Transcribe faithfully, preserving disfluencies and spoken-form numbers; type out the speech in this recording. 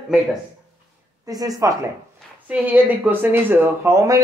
meters. This is first line. See here the question is uh, how many